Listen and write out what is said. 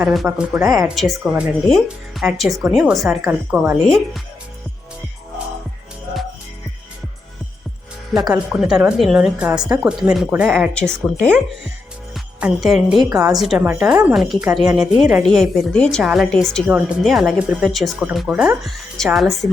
కరివేపాకును కూడా యాడ్ చేసుకోవాలండి. యాడ్ చేసుకొని ఒకసారి కలుపుకోవాలి. ఇలా కలుపుకున్న తర్వాత దీనిలోని కాస్త కొత్తిమీరను కూడా యాడ్ చేసుకుంటే అంతే అండి, కాజు టమాటా మనకి కర్రీ అనేది రెడీ అయిపోయింది. చాలా టేస్టీగా ఉంటుంది. అలాగే ప్రిపేర్ చేసుకోవడం కూడా చాలా.